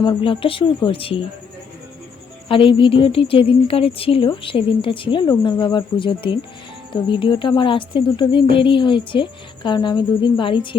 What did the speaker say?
আমার ব্লগটা শুরু করছি। আর এই ভিডিওটি যেদিনকারে ছিল সেদিনটা ছিল লোকনাথ বাবার পুজোর দিন। তো ভিডিওটা আমার আসতে দুটো দিন দেরি হয়েছে, কারণ আমি দুদিন বাড়ি ছিলাম।